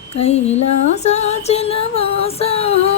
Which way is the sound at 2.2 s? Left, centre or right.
Centre.